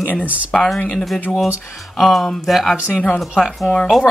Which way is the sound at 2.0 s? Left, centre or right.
Centre.